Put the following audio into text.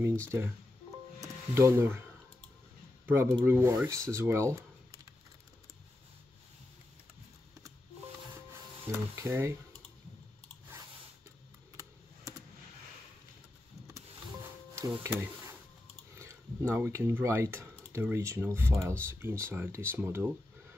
Means the donor probably works as well. Okay. Okay, now we can write the original files inside this module.